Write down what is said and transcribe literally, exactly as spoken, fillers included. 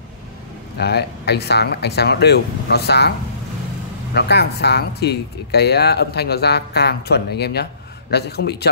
Đấy, ánh sáng, ánh sáng nó đều, nó sáng. Nó càng sáng thì cái âm thanh nó ra càng chuẩn anh em nhé. Nó sẽ không bị chậm.